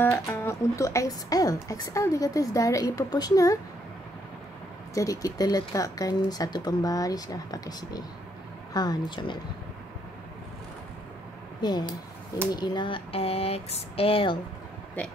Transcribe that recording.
Untuk XL, XL dia kata is directly proportional. Jadi kita letakkan satu pembaris lah pakai sini. Ha, ni comel. Yeah, ini ialah XL.